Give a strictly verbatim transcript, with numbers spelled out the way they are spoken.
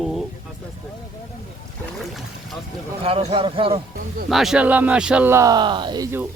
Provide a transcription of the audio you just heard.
মাশাল্লাহ মাশাল্লাহ, এই যে।